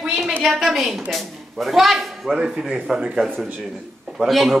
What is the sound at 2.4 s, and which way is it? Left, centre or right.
Speech, centre.